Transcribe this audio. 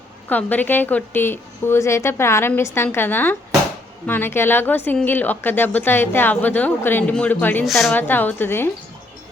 కొబ్బరికాయ కొట్టి పూజ అయితే ప్రారంభిస్తాం కదా. మనకి ఎలాగో సింగిల్ ఒక్క దెబ్బతో అయితే అవ్వదు, ఒక 2-3 పడిన తర్వాత అవుతుంది.